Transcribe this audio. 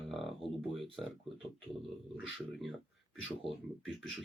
Голубої церкви, тобто розширення пішохідного.